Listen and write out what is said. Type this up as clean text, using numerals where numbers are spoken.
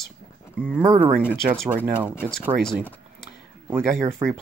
Murdering the Jets right now. It's crazy. We got here a free